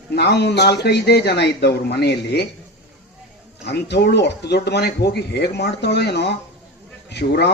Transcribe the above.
ನಾವು ನಾಲ್ಕೈದೇ ಜನ ಇದ್ದವರು ಮನೆಯಲ್ಲಿ. ಅಂಥವಳು ಅಷ್ಟು ದೊಡ್ಡ ಮನೆಗೆ ಹೋಗಿ ಹೇಗೆ ಮಾಡ್ತಾಳೋ ಏನೋ. ಶಿವರಾಮ್.